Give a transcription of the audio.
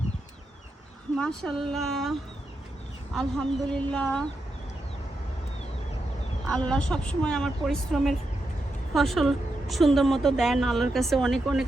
মাশাল্লাহ, আলহামদুলিল্লাহ। আল্লাহ সবসময় আমার পরিশ্রমের ফসল সুন্দর মতো দেন। আল্লাহর কাছে অনেক অনেক।